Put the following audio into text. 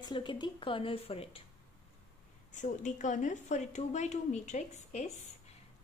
Let's look at the kernel for it. So the kernel for a 2 by 2 matrix is